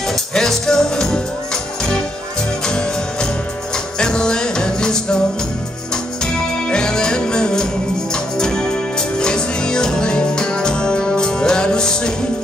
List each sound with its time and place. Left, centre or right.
0.0 s music: centre
6.4 s music: centre